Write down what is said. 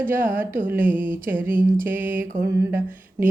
జాతులే చరించే కొండ.